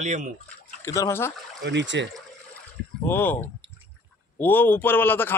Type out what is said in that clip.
खाली है मुंह। किधर फंसा? और नीचे। ओ, वो ऊपर वाला था।